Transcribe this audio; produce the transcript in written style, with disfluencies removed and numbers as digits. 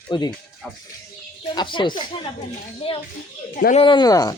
ওই দিন। আফসোস। না না না না না।